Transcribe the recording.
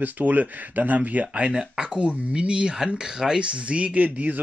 Pistole. Dann haben wir hier eine Akku-Mini-Handkreissäge, die